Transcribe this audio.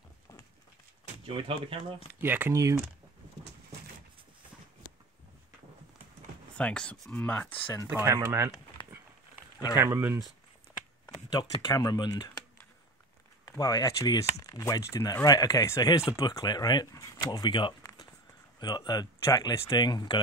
Do you want me to hold the camera? Yeah, can you... Thanks, Matt Senpai. The cameraman. The cameraman. Dr. Cameramund. Wow, it actually is wedged in there. Right, okay, so here's the booklet, right? What have we got? We got a track listing, got